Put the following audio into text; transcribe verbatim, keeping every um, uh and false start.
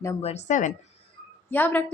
number seven. या practice.